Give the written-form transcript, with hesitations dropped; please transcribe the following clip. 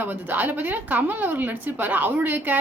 வந்தது. அதில் பார்த்தீங்கன்னா கமல் அவர்கள் நடிச்சிருப்பாரு. அவருடைய